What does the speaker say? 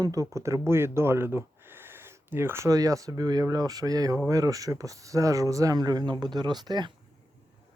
Потребує догляду. Якщо я собі уявляв, що я його вирощу і посаджу в землю, воно буде рости.